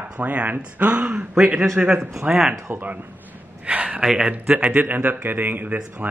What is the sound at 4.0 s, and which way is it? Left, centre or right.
Speech, centre.